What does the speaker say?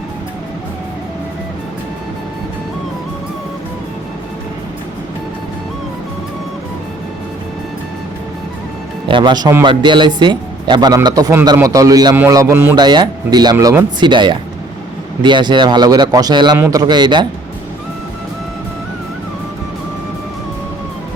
এবার সোমবার দিয়ে লাইছি। এবার আমরা তফন্দার মতো লইলাম লবণ মুডাইয়া, দিলাম লবণ ছিটাইয়া দিয়া সেটা ভালো করে কষাইলাম তরকারিটা।